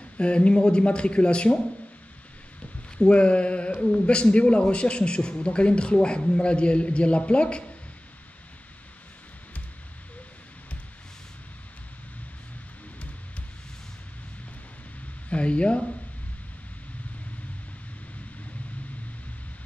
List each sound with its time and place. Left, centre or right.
0.2 s a man's voice: left
3.0 s a man's voice: left
15.2 s speech: left